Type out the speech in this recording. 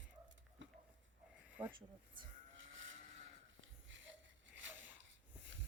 От що робиться.